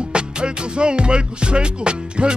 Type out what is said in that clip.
Acres on acres, shaker. Pay.